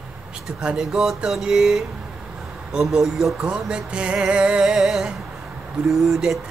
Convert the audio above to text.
一羽ごとに思いを込めてブルーで。